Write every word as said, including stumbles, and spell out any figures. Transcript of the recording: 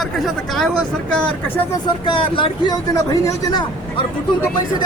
कशाचं काय हो सरकार, कशाचं सरकार? लाडकी योजना, बहीण योजना, अरे कुठून तो पैसे?